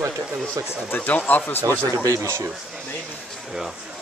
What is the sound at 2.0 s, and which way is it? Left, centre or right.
Speech, right.